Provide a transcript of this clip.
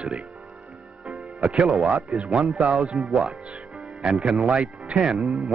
A kilowatt is 1,000 watts and can light 10